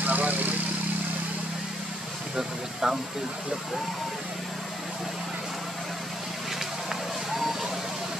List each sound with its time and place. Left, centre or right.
0.0 s vehicle: right
2.3 s speech: centre
6.9 s vehicle: centre